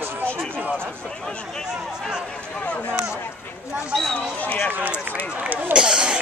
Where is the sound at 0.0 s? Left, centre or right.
Right.